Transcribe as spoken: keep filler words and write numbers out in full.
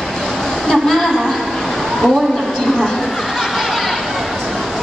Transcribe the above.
หนักมากเหรอคะ โอ้ยหนักจริงค่ะ